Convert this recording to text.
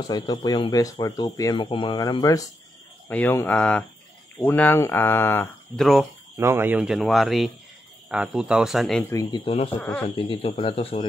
So ito po yung best for 2 PM ako mga ka-numbers. Ngayong unang draw, no, ngayong January 2022, no. So 2022 pala to, sorry.